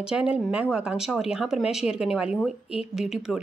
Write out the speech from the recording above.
Channel. मैं हूं आकांक्षा और यहां पर मैं शेयर करने वाली हूं एक ब्यूटी प्रोडक्ट।